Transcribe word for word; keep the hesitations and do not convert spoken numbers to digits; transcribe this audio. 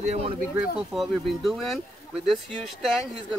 I want to be grateful for what we've been doing with this huge tank. He's gonna